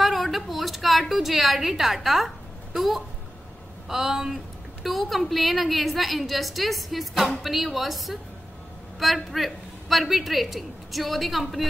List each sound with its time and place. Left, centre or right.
0.0 s a sound: centre
3.9 s speech: centre
4.8 s a woman's voice: centre